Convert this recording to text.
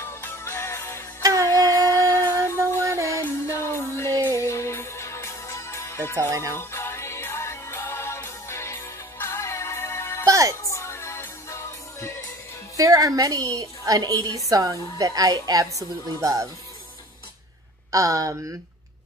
I am the one and only. That's all I know. But there are many an 80s song that I absolutely love.